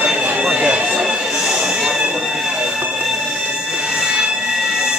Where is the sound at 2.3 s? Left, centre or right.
Centre.